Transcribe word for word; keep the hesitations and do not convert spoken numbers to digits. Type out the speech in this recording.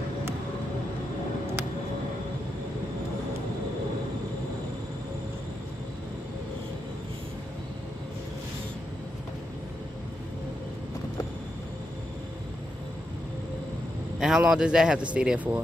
And how long does that have to stay there for?